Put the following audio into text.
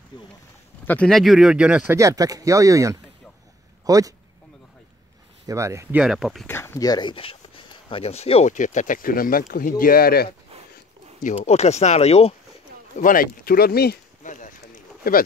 Tehát, hogy ne gyűrődjön össze, gyertek! Ja, jöjjön! Hogy? Ja, várj, gyere papikám, gyere édesap. Nagyon szép. Jó, hogy jöttetek különben, gyere! Jó, ott lesz nála, jó? Van egy, tudod mi?